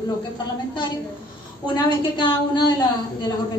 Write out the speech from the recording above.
Bloque parlamentario. Una vez que cada una de las organizaciones